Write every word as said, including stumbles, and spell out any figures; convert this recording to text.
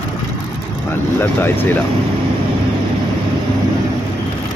നല്ല താഴ്ചയിലാണ്.